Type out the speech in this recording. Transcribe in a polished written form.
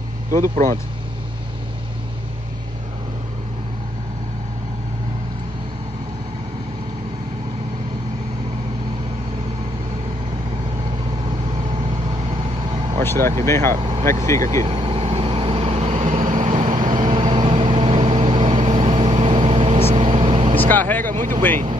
Tudo pronto. Vou mostrar aqui bem rápido como é que fica aqui. Descarrega muito bem.